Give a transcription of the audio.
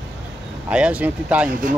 Aí a gente tá indo no